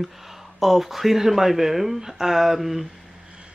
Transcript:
Of cleaning my room.